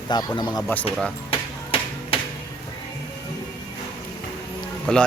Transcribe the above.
Tapon ng mga basura. Wala.